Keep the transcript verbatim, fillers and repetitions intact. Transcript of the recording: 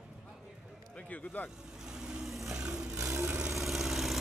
Thank you, good luck.